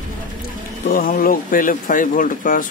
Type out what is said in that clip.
तो हम लोग पहले 5 वोल्ट का।